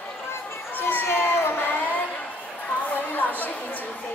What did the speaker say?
谢谢我们黄文老师以及。